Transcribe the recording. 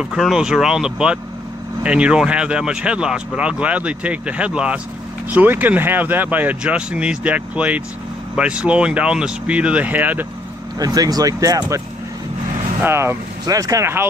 Of kernels around the butt, and you don't have that much head loss, but I'll gladly take the head loss. So we can have that by adjusting these deck plates, by slowing down the speed of the head and things like that. But so that's kind of how